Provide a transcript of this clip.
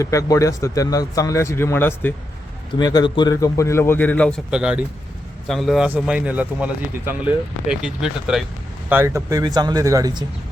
Pack body असतात त्यांना चांगली अशी डिमांड असते. तुम्ही एखाद्या कुरिअर कंपनीला वगैरे लावू शकता गाडी. चांगलं असं महिन्याला तुम्हाला जे ते चांगलं पॅकेज भेटत राहील. टायर टप्पे बी चांगले आहेत गाडीचे.